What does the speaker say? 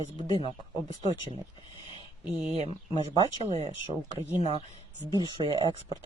Будинок обесточений. І ми ж бачили, що Україна збільшує експорт.